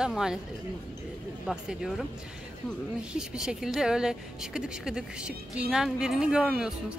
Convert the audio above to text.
Maalesef bahsediyorum. Hiçbir şekilde öyle şıkıdık şıkıdık şık giyinen birini görmüyorsunuz.